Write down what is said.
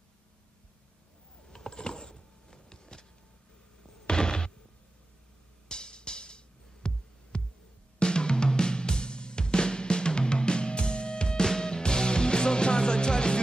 Sometimes I try to do.